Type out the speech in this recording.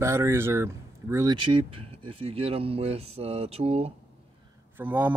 Batteries are really cheap if you get them with a tool from Walmart.